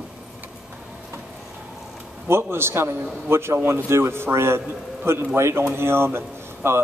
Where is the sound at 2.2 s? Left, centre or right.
Right.